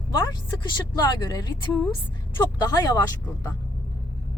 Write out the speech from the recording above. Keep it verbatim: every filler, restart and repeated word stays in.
var. Sıkışıklığa göre ritmimiz çok daha yavaş burada.